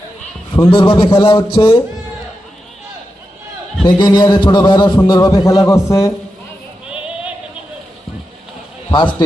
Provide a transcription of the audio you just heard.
সুন্দরভাবে খেলা হচ্ছে। সেকেন্ড ইয়ারের ছোট ভাইরা সুন্দরভাবে খেলা করছে। ফার্স্ট।